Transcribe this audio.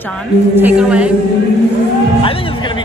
John, take it away. I think it's going to be